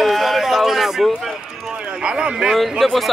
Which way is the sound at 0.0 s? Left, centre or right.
Centre.